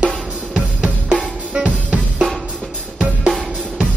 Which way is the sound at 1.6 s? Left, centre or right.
Right.